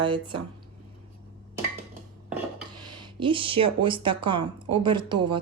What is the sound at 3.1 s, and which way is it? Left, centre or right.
A woman's voice, centre.